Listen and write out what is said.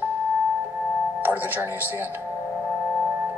Part of the journey is the end.